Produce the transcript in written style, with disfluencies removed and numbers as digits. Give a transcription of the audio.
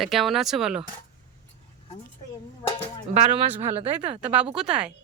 তা কেমন আছো বলো? আমি তো এমনি 12 মাস ভালো, তাই তো? তা বাবু কোথায়?